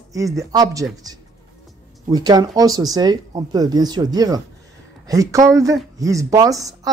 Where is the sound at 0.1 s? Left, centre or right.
Centre.